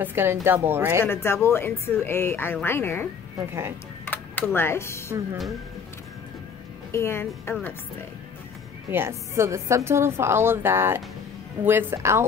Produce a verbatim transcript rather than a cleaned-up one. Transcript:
It's gonna double, right? It's gonna double into a eyeliner. Okay. Blush. Mm-hmm. And a lipstick. Yes. So the subtotal for all of that without